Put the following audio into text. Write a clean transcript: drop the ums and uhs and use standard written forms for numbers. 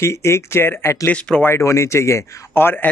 कि एक chair at least provide होनी चाहिए। और।